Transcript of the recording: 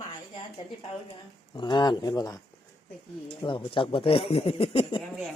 หมายจ้ะจะที่เผาจ้ะ งานเห็นบ่ล่ะ ตะกี้ เรารู้จักบ่ได้ แข็งแรง